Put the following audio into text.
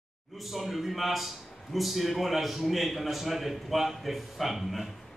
Nous sommes le 8 mars, nous célébrons la Journée internationale des droits des femmes.